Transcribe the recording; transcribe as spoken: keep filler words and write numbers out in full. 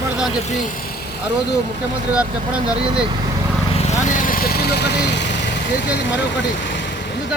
అని చెప్పి ఆ రోజు ముఖ్యమంత్రి గారు చెప్పడం జరిగింది. కానీ ఆయన చెప్పింది ఒకటి, చేసేది మరొకటి. ఎందుకంటే.